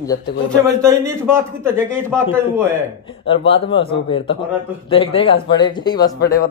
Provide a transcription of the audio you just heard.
जब तक कोई समझता ही नहीं इस बात को, तो जगह इस बात का वो है। और बाद में हंसू फेरता हूँ। देख देख हंस पड़े, यही हंस पड़े।